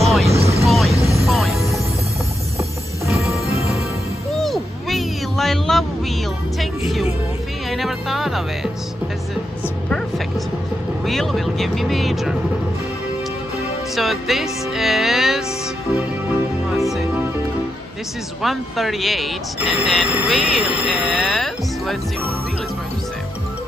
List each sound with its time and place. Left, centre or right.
0.0 s vehicle: centre
0.4 s vehicle: centre
0.7 s vehicle: centre
1.0 s music: centre
3.2 s music: centre
4.4 s a sound: centre
6.6 s music: centre
9.8 s music: centre
13.9 s music: centre
16.7 s music: centre
18.4 s speech: centre